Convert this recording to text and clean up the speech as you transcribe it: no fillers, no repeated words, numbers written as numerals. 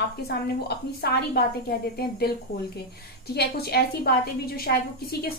आपके सामने वो अपनी सारी बातें कह देते हैं दिल खोल के, ठीक है। कुछ ऐसी बातें भी जो शायद वो किसी के